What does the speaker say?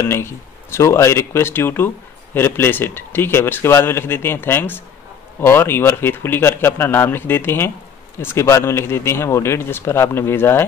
करने की। So I request you to replace it, ठीक है। फिर इसके बाद में लिख देते हैं thanks और your faithfully करके अपना नाम लिख देते हैं। इसके बाद में लिख देते हैं वो डेट जिस पर आपने भेजा है।